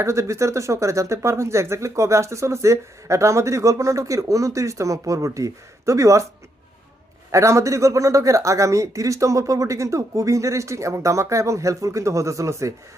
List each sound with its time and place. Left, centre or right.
0.0 s speech: right
7.3 s speech: right